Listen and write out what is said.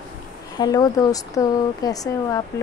Hello दोस्तों, कैसे हो आप लोग?